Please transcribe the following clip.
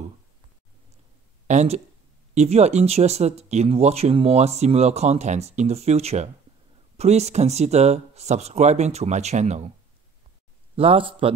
And if you are interested in watching more similar content in the future, please consider subscribing to my channel. Last but